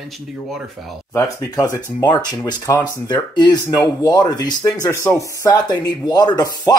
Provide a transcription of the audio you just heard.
Attention to your waterfowl. That's because it's March in Wisconsin. There is no water. These things are so fat they need water to fuck.